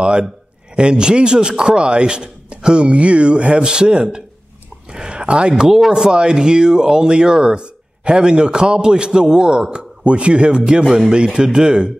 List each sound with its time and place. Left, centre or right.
0.0 s speech: right
5.5 s speech: centre